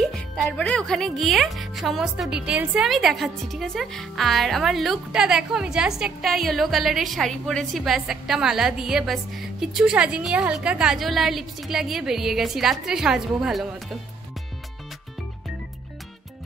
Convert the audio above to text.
তারপরে ওখানে গিয়ে সমস্ত ডিটেলসে আমি দেখাচ্ছি, ঠিক আছে? আর আমার লুকটা দেখো, আমি জাস্ট একটা ইয়েলো কালারের শাড়ি পরেছি, ব্যাস একটা মালা দিয়ে, ব্যাস কিচ্ছু সাজিয়ে হালকা কাজল আর লিপস্টিক লাগিয়ে বেরিয়ে গেছি। রাত্রে সাজবো ভালো মতো।